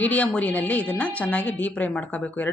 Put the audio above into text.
Medium ಉರಿನಲ್ಲಿ ಇದನ್ನು ಚೆನ್ನಾಗಿ deep fry ಮಾಡ್ಕೋಬೇಕು.